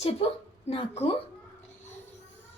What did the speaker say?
చెప్పు నాకు.